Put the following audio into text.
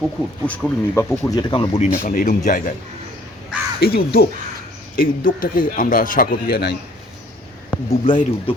পুকুর, পুষ্করিণী বা পুকুর যেটাকে আমরা বলি না কেন, এরম জায়গায় এই যে উদ্যোগ, এই উদ্যোগটাকে আমরা স্বাগত জানাই। বুবলাইয়ের উদ্যোগ।